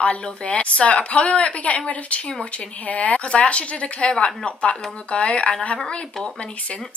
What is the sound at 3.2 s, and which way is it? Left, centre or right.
Speech, left.